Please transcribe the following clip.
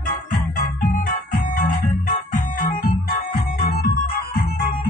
(no speech)